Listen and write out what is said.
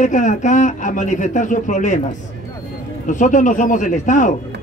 Acercan acá a manifestar sus problemas. Nosotros no somos el Estado.